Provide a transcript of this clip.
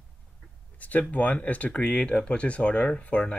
Step 1 is to create a purchase order for an